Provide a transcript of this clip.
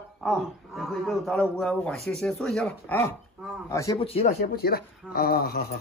啊，先回去，咱了我先坐下了啊。啊，先不提了，先不提了啊，好好。